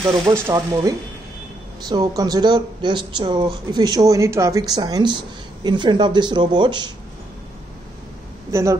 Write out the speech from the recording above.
The robot start moving. So consider just if we show any traffic signs in front of this robot, then the